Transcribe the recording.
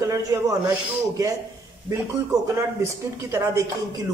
Colour जो है वो आना शुरू हो गया है, बिल्कुल कोकोनट बिस्किट की तरह। देखिए इनकी।